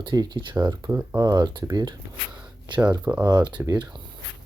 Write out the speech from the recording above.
2 çarpı A artı 1 çarpı A artı 1.